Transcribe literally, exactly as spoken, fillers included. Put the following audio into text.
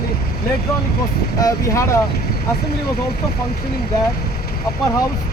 Later on, it was uh, we had a assembly was also functioning there, upper house.